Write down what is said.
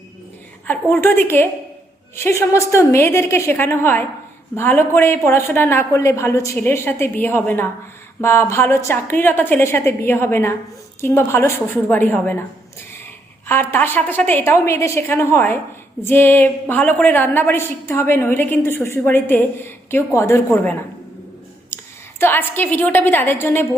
আর উল্টো দিকে সে সমস্ত মেয়েদেরকে শেখানো হয় ভালো করে পড়াশোনা না করলে ভালো ছেলের সাথে বিয়ে হবে না, বা ভালো চাকরিরত ছেলের সাথে বিয়ে হবে না, কিংবা ভালো শ্বশুরবাড়ি হবে না। আর তার সাথে সাথে এটাও মেয়েদের শেখানো হয় যে ভালো করে রান্নাবাড়ি শিখতে হবে, নইলে কিন্তু শ্বশুরবাড়িতে কেউ কদর করবে না। তো আজকে ভিডিওটা আমি তাদের জন্য।